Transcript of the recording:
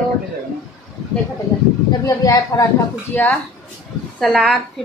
देखो तो अभी अभी आए पराठा, भुजिया, सलाद, फिर।